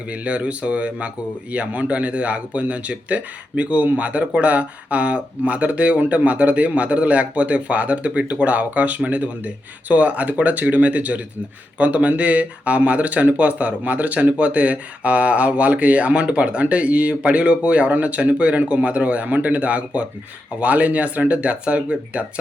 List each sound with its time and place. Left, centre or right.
0.1 s speech: right